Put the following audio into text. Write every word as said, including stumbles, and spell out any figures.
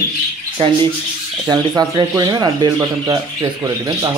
Kindly চ্যানেলটি subscribe করে নেবেন আর বেল বাটনটা প্রেস করে দেবেন, তাহলে।